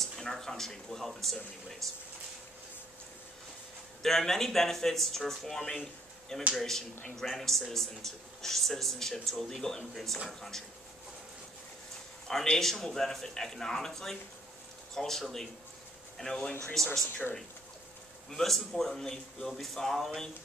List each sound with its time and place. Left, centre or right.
0.0 s a man's voice: centre
4.0 s a man's voice: centre
12.3 s a man's voice: centre
16.2 s speech: centre
16.7 s a man's voice: centre
17.1 s speech: left
18.3 s a man's voice: centre